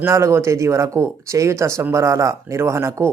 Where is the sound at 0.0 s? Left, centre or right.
Right.